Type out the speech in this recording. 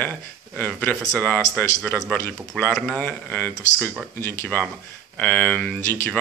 Wbrew SLA staje się coraz bardziej popularne. To wszystko dzięki Wam. Dzięki